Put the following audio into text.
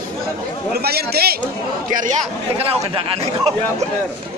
Lumayan Ki. Ki Arya, kenal gendangan kok. Ya bener.